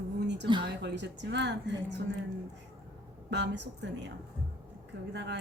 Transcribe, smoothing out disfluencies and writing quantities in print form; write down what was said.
부분이 좀 마음에 걸리셨지만 저는 마음에 쏙 드네요. 거기다가.